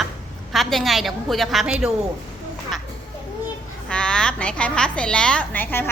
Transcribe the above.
พับยังไงเดี๋ยวคุณครูจะพับให้ดู พับไหนใครพับเสร็จแล้วไหนใคร